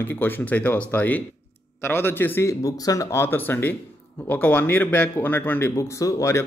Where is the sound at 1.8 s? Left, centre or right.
Left.